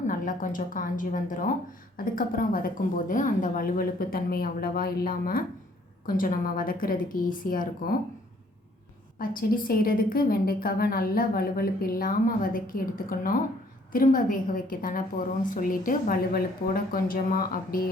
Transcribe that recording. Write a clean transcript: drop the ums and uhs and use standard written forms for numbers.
நல்லா கொஞ்சம் காஞ்சி வந்துடும். அதுக்கப்புறம் வதக்கும்போது அந்த வழுவழுப்பு தன்மை அவ்வளோவா இல்லாமல் கொஞ்சம் நம்ம வதக்குறதுக்கு ஈஸியாக இருக்கும். பச்சடி செய்கிறதுக்கு வெண்டைக்காவை நல்லா வழுவழுப்பு இல்லாமல் வதக்கி எடுத்துக்கணும். திரும்ப வேக வைக்க தானே போகிறோம்னு சொல்லிட்டு வழுவழுப்போட கொஞ்சமாக அப்படியே.